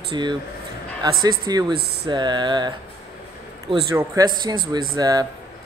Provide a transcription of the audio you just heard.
To assist you with your questions, with.